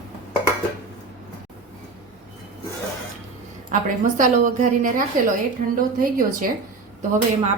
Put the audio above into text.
આપણે મસાલો વઘારીને રાખેલો એ ઠંડો થઈ ગયો છે, તો હવે એમાં